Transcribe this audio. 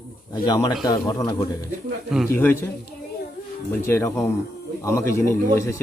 যে আমার একটা ঘটনা ঘটে গেছে। কি হয়েছে? বলছে এরকম আমাকে যিনি নিয়ে এসেছে।